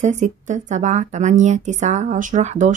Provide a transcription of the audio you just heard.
6 7 8 9 10 11.